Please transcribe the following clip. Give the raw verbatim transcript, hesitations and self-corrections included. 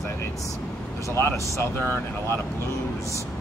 It's there's a lot of Southern and a lot of blues.